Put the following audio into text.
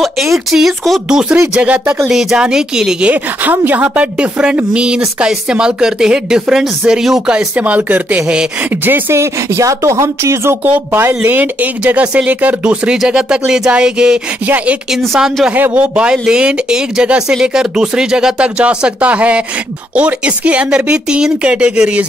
तो एक चीज को दूसरी जगह तक ले जाने के लिए हम यहाँ पर डिफरेंट मीन्स का इस्तेमाल करते हैं, डिफरेंट जरियों का इस्तेमाल करते हैं। जैसे या तो हम चीजों को बाय लैंड एक जगह से लेकर दूसरी जगह तक ले जाएंगे, या एक इंसान जो है वो बाय लैंड एक जगह से लेकर दूसरी जगह तक जा सकता है। और इसके अंदर भी तीन कैटेगरीज।